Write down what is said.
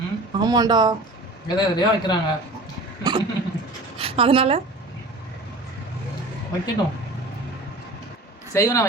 ஆமாண்டா. எதை எதையோ வைக்கிறாங்க. அதனால வைக்கட்டும். செய்வனா.